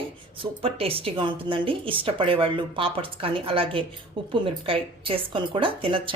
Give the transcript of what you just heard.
Super టేస్టీగా ఉంటుందండి. ఇష్టపడే వాళ్ళు పాపడ్స్ కానీ అలాగే ఉప్పు మిరపకాయ చేసుకొని కూడా తినచ్చు.